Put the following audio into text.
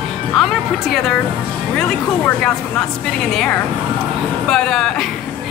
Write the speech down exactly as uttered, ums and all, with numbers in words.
I'm gonna put together really cool workouts, but I'm not spitting in the air. But uh,